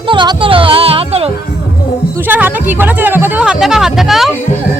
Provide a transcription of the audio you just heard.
ধরো, হাত ধরো, হ্যাঁ হাত ধরো। তুষার হাতে কি করেছে দেখো, কোথাও হাত দেখাও, হাত দেখাও।